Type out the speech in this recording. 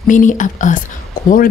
Many of us.